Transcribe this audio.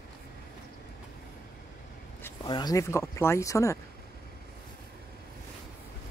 Oh, it hasn't even got a plate on it.